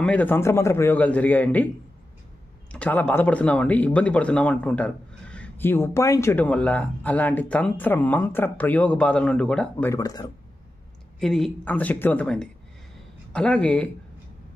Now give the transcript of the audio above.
మీద తంత్రమంత్ర ప్రయోగాలు జరిగాయండి, చాలా బాధపడుతున్నామండి, ఇబ్బంది పడుతున్నాం అంటుంటారు. ఈ ఉపాయం చేయడం వల్ల అలాంటి తంత్ర మంత్ర ప్రయోగ బాధల నుండి కూడా బయటపడతారు. ఇది అంత శక్తివంతమైంది. అలాగే.